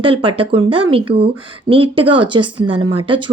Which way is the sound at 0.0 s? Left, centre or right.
Centre.